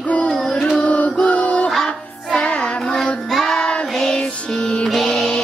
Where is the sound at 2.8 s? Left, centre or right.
Centre.